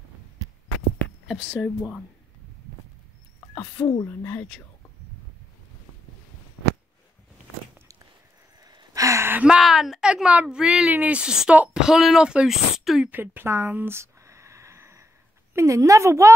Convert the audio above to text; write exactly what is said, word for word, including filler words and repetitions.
Episode one. A Fallen Hedgehog. Man, Eggman really needs to stop pulling off those stupid plans. I mean, they never work.